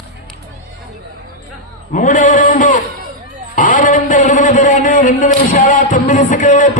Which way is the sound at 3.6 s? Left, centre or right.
Left.